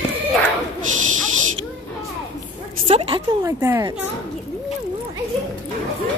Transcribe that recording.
Shh. Stop acting like that. No, leave me alone. I didn't.